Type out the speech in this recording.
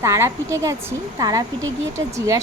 তারাপীঠে গেছি, তারাপীঠে গিয়ে এটা জিজ্ঞাসা।